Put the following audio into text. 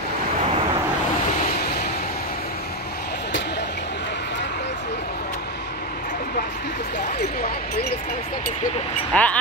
I just brought stupid stuff. I don't even know I bring this kind of stuff to people.